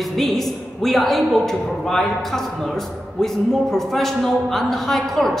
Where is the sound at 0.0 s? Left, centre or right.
Centre.